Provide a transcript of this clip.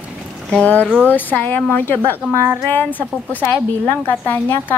Terus saya mau coba, kemarin sepupu saya bilang katanya